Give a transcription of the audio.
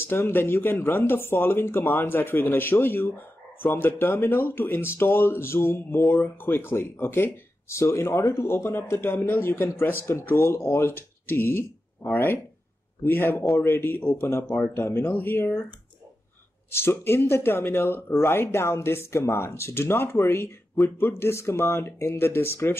Then you can run the following commands that we're going to show you from the terminal to install Zoom more quickly. Okay, so in order to open up the terminal, you can press Ctrl Alt T. All right, we have already opened up our terminal here. So in the terminal, write down this command. So do not worry, we'll put this command in the description.